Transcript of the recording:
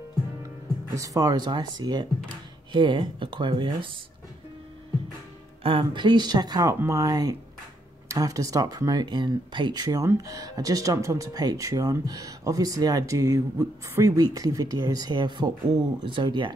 As far as I see it here, Aquarius. Please check out my, I have to start promoting Patreon. I just jumped onto Patreon. Obviously, I do free weekly videos here for all zodiac.